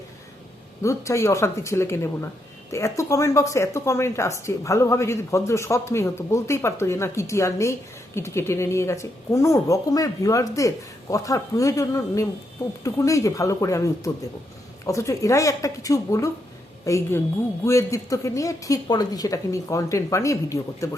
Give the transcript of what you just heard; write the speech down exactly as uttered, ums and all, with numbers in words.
দুধ চাই অশান্তি ছেলেকে নেবো না। তো এত কমেন্ট বক্সে এত কমেন্ট আসছে, ভালোভাবে যদি ভদ্র সৎ মেয়ে হতো বলতেই পারতো যে না কিটি আর নেই, কিটিকে টেনে নিয়ে গেছে। কোনো রকমের ভিউয়ার্সদের কথার প্রয়োজন টুকু নেই যে ভালো করে আমি উত্তর দেবো। অথচ এরাই একটা কিছু বলুক এই গু গুয়ের দীপ্তকে নিয়ে, ঠিক পরের দিন সেটাকে নিয়ে কন্টেন্ট বানিয়ে ভিডিও করতে বসে।